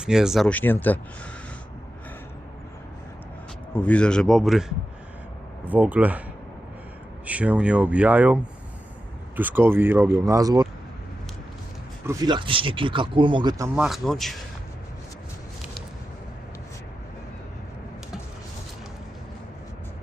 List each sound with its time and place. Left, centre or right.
0.0 s speech: centre
3.8 s speech: centre
5.6 s speech: centre
7.3 s speech: centre
12.0 s speech: centre
13.7 s speech: centre